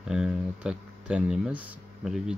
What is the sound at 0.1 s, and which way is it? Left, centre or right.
Speech, centre.